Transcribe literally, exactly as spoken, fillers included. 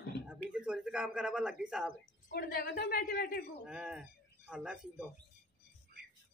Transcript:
अभी तो थोड़ी तो काम करावा लगी साहब। कौन देगा तो बैठे बैठे को। हां, हाला सीधो।